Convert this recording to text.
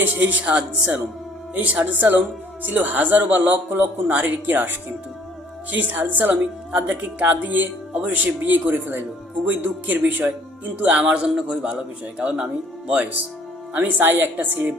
সেই সারজিস আলম, এই সারজিস আলম ছিল হাজারো বা লক্ষ লক্ষ নারীর ক্রাশ, কিন্তু সেই সারজিস আলমই তাদেরকে কাঁদিয়ে অবশেষে বিয়ে করে ফেলাইলো। খুবই দুঃখের বিষয়, কিন্তু আমার জন্য খুবই ভালো বিষয়, কারণ আমি বয়স, আমি চাই একটা ছেলে।